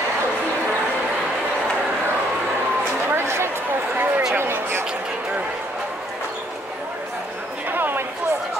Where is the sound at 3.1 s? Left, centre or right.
Right.